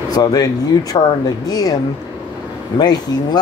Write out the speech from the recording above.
So then you turned again, making